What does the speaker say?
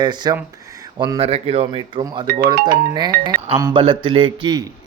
ഏകദേശം 1.5 കിലോമീറ്ററും അതുപോലെ തന്നെ അമ്പലത്തിലേക്ക്.